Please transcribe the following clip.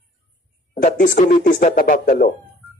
That this committee is not above the law.